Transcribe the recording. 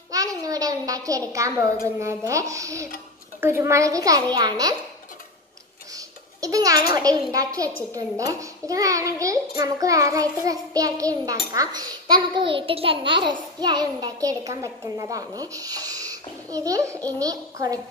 ഞാൻ ഇന്നിവിടെ ഉണ്ടാക്കിയെടുക്കാൻ പോകുന്നത് കുരുമുളക് കറിയാണ്. ഇത് ഞാനിവിടെ ഉണ്ടാക്കി വെച്ചിട്ടുണ്ട്. ഇത് വേണമെങ്കിൽ നമുക്ക് വേറെ ആയിട്ട് റെസിപ്പിയാക്കി ഉണ്ടാക്കാം. ഇത് നമുക്ക് വീട്ടിൽ തന്നെ റെസിപ്പിയായി ഉണ്ടാക്കിയെടുക്കാൻ പറ്റുന്നതാണ്. ഇതിൽ ഇനി കുറച്ച്